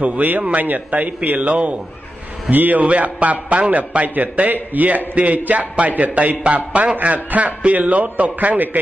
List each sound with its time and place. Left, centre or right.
0.0 s a man's voice: right
2.5 s speech: right
2.8 s a man's voice: right